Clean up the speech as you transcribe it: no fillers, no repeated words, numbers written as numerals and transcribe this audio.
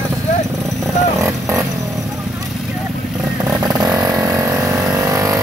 Set, go!